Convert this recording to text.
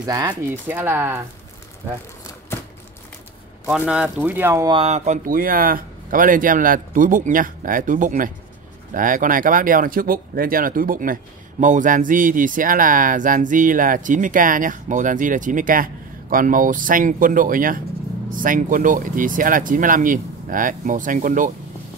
Giá thì sẽ là đây. Con túi đeo, con túi các bác lên cho em là túi bụng nhá. Đấy, túi bụng này. Đấy, con này các bác đeo đằng trước bụng, lên cho em là túi bụng này. Màu dàn di thì sẽ là dàn di là 90k nhá, màu dàn di là 90k. Còn màu xanh quân đội nhá, xanh quân đội thì sẽ là 95.000. Đấy, màu xanh quân đội.